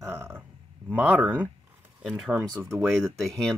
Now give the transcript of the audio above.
modern in terms of the way that they handle.